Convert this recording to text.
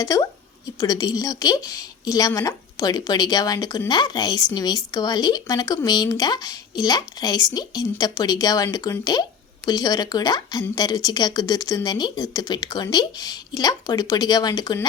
ఇప్పుడు దీనిలోకి ఇలా మనం పొడి పొడిగా వండుకున్న రైస్ని వేసుకోవాలి. మనకు మెయిన్గా ఇలా రైస్ని ఎంత పొడిగా వండుకుంటే పులిహోర కూడా అంత రుచిగా కుదురుతుందని గుర్తుపెట్టుకోండి. ఇలా పొడి పొడిగా వండుకున్న.